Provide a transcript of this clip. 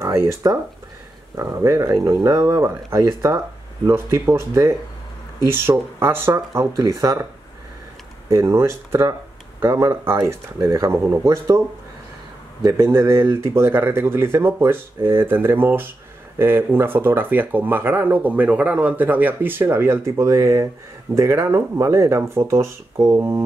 Ahí está. A ver, ahí no hay nada. Vale, ahí está los tipos de ISO ASA a utilizar en nuestra cámara. Ahí está, le dejamos uno puesto. Depende del tipo de carrete que utilicemos, pues tendremos unas fotografías con más grano, con menos grano. Antes no había píxel, había el tipo de grano, ¿vale? Eran fotos con